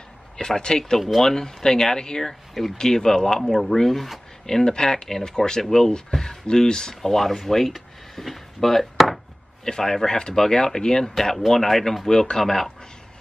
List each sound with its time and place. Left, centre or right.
0.4 s speech: left
3.7 s speech: centre
4.5 s speech: centre
7.0 s speech: centre
8.5 s chopping: centre
8.9 s chopping: centre
9.7 s speech: centre
11.3 s speech: centre
12.1 s speech: left